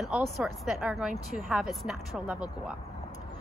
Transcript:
And all sorts that are going to have its natural level go up.